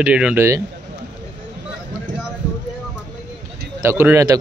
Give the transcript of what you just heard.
Rate ఉంటుంది. తక్కువ rate.